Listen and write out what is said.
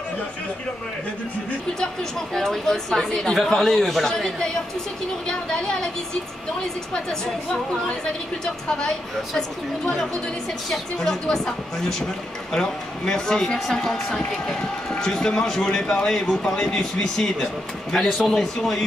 Il y a du public. Que je rencontre. Alors, il va parler, voilà. J'invite d'ailleurs tous ceux qui nous regardent à aller à la visite dans les exploitations, voir comment les agriculteurs travaillent, parce qu'on doit leur redonner cette fierté, on leur doit ça. Daniel Chemel. Alors, merci. On va faire 55 et quelques. Justement, je voulais parler, vous parlez du suicide. Allez, son nom.